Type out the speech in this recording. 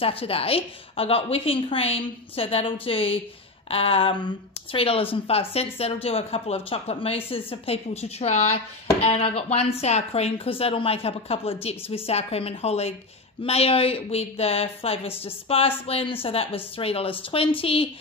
Saturday. I got whipping cream, so that'll do $3.05. That'll do a couple of chocolate mousses for people to try. And I got one sour cream because that'll make up a couple of dips with sour cream and whole egg mayo with the Flavorista spice blend. So that was $3.20.